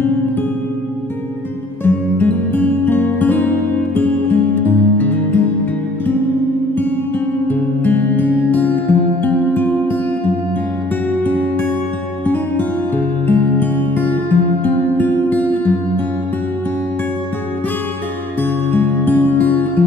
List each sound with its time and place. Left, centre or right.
1.9 s music: left
7.4 s music: left
12.3 s music: left
18.7 s music: left